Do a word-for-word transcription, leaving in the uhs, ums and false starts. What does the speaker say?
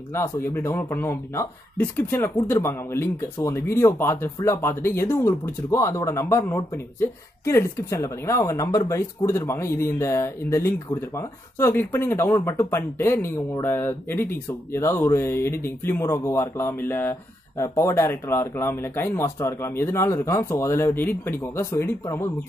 So எப்படி download பண்ணணும் அப்படின்னா டிஸ்கிரிப்ஷனில் கொடுத்துருப்பாங்க அவங்க லிங்க். ஸோ அந்த வீடியோ பார்த்து ஃபுல்லாக பார்த்துட்டு எது உங்களுக்கு பிடிச்சிருக்கோ அதோட நம்பர் நோட் பண்ணி வச்சு கீழே டிஸ்கிரிப்ஷனில் பார்த்தீங்கன்னா அவங்க நம்பர் வைஸ் கொடுத்துருப்பாங்க. இது இந்த இந்த லிங்க் கொடுத்துருப்பாங்க. ஸோ அதை கிளிக் பண்ணி நீங்கள் டவுன்லோட் மட்டும் பண்ணிட்டு நீங்கள் உங்களோட எடிட்டிங், ஸோ ஏதாவது ஒரு எடிட்டிங் ஃபிலிமோரோகோவாக இருக்கலாம், இல்லை பவர் டைரக்டராக இருக்கலாம், இல்லை கைன் மாஸ்டராக இருக்கலாம், எதுனாலும் இருக்கலாம். ஸோ அதில் எடிட் பண்ணிக்கோங்க. ஸோ எடிட் பண்ணும்போது.